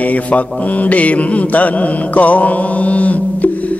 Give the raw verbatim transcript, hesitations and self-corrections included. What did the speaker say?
Phật điểm tên con.